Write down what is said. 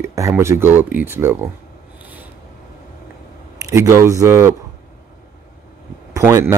how much it go up each level. It goes up 0.9.